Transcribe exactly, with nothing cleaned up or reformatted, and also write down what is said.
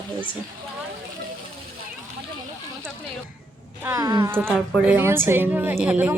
হয়েছে। তো তারপরে আমার ছেলে মেয়ে এলে।